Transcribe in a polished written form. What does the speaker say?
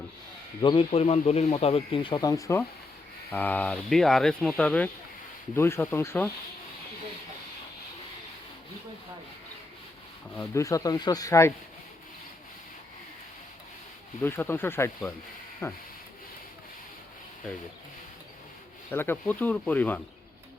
জমির পরিমাণ দলিল মোতাবেক 3 শতাংশ, আর বিআরএস মোতাবেক 2 শতাংশ, 2 শতাংশ 60, 2 শতাংশ 60 পয়েন্ট। হ্যাঁ, এই যে এলাকায় প্রচুর পরিমাণ।